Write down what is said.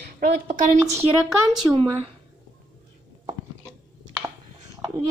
Пробовать покормить хирокантиума.